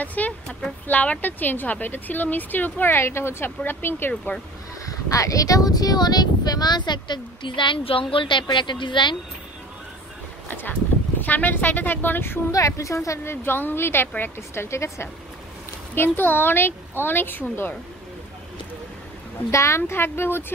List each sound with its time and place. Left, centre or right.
0.0 s speech: centre
4.8 s a woman's voice: left
10.5 s speech: left
12.4 s speech: left
19.5 s speech: left